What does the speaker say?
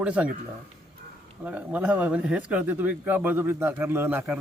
कोणी सांगितलं? मला म्हणजे हेच कळते, तुम्ही का बळजबरीत नाकारलं नाकारलं.